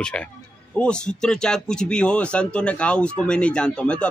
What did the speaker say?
कुछ है। वो सूत्र चाहे कुछ भी हो, संतों ने कहा उसको मैं नहीं जानता हूँ। मैं तो।